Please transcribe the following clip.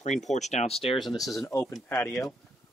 Screen porch downstairs, and this is an open patio.